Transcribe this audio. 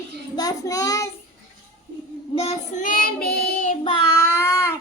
10 ને 10 ને 2 12.